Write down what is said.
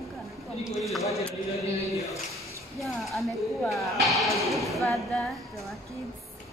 Amekuwa, yeah, amekuwa a good father to our kids.